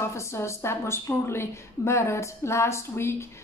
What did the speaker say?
Officers that was brutally murdered last week.